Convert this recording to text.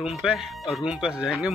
Room पे, और room पे से जाएंगे।